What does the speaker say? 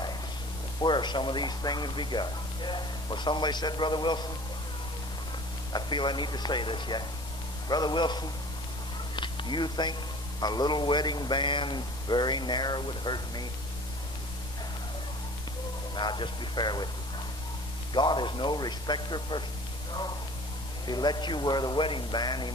Where have some of these things begun? Well, somebody said, Brother Wilson, I feel I need to say this yet. Brother Wilson, you think a little wedding band, very narrow, would hurt me? Now, just be fair with you. God is no respecter of persons. If he lets you wear the wedding band, he